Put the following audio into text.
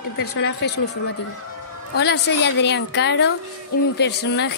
Personaje es un informático. Hola, soy Adrián Caro y mi personaje